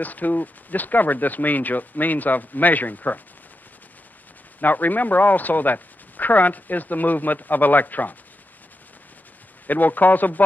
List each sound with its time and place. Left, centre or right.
0.0 s speech: left
4.6 s speech: left
9.7 s speech: left